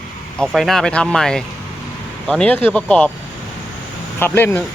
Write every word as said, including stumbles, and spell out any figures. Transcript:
เอาไฟหน้าไปทำใหม่ ตอนนี้ก็คือประกอบขับเล่น